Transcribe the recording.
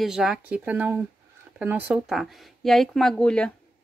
Aqui pra não soltar. E aí, com uma agulha.